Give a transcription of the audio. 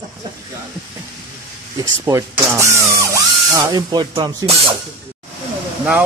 Export from, import from Senegal. Now.